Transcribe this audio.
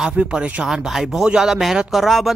काफी परेशान भाई, बहुत ज्यादा मेहनत कर रहा है।